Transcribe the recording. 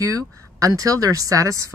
Until they're satisfied.